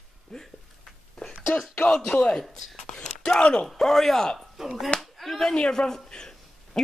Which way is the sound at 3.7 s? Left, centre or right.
Centre.